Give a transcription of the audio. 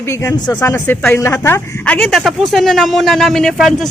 Kaibigan, so sana safe tayong lahat ha. Again, tatapusan na muna namin ni Francis.